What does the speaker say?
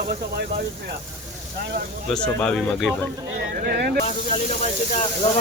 222 22 રૂપિયા. 222માં ગઈ ભાઈ. 5 રૂપિયા લઈ લો ભાઈ સીધા.